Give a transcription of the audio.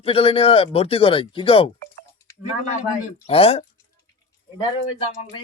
হসপিটালে নিয়ে ভর্তি করাই, কি কও? না না ভাই। হ্যাঁ। এটার ওই জামাল ভাই।